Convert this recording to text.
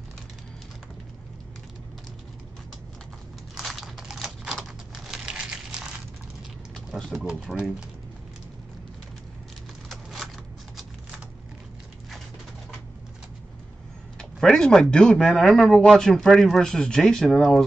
That's the gold frame. Freddy's my dude, man. I remember watching Freddy versus Jason, and I was